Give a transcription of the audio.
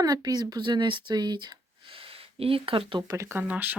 Напій з бузини стоїть. І картопелька наша.